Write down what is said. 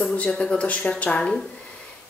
Ludzie tego doświadczali.